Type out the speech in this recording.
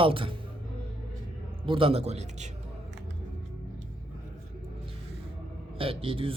Buradan da gol yedik. Evet, 700.